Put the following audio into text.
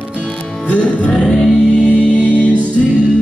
The pains do.